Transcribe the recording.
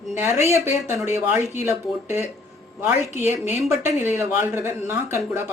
நிறைய பேர் தன்னுடைய வாழ்க்கையில போட்டு வாழ்க்கையை மேம்பட்ட நிலையில வாழ்றத நான் கண்கூடா.